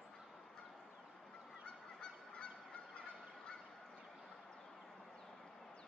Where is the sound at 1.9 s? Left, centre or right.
Left.